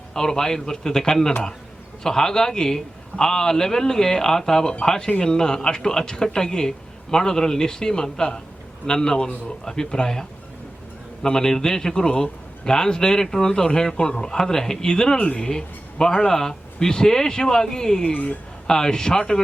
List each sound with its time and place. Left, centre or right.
0.1 s speech: centre
18.1 s a woman's voice: left
18.7 s speech: centre